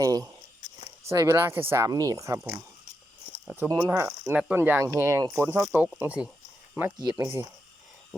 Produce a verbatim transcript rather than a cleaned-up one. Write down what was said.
ใช้เวลาแค่สามมีดครับผม สมมุติฮะในต้นยางแห้งฝนเศร้าตกจังซี่ มากรีดจังซี่